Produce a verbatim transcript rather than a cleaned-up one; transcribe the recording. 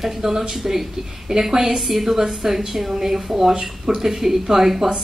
Frank Donald Drake. Ele é conhecido bastante no meio ufológico por ter feito a equação.